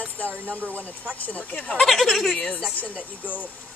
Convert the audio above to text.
That's our number one attraction at the Look at how ugly he is. Section that you go.